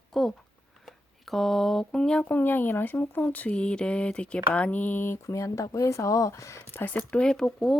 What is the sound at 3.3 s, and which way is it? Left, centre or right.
Speech, left.